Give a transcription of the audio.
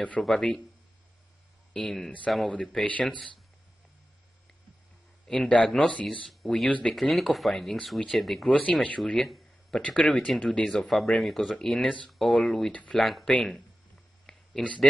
Nephropathy in some of the patients. In diagnosis, we use the clinical findings, which are the gross hematuria, particularly within 2 days of febrile mucosal illness, all with flank pain. Incidental